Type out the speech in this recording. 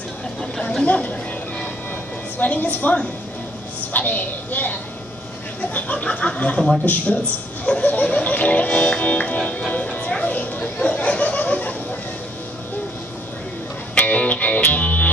Now you know. Sweating is fun. Sweating, yeah. Nothing like a schwitz. That's right.